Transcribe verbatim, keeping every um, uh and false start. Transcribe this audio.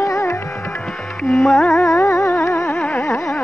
मा।